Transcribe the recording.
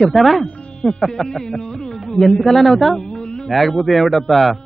చెప్తావా? ఎందుకలా నవ్వుతావు? లేకపోతే ఏమిటత్తా?